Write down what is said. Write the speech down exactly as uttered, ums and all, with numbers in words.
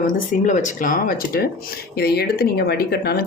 வந்து சிம்மில் வச்சுக்கலாம். வச்சுட்டு இதை எடுத்து நீங்கள் வடிகட்டினாலும்.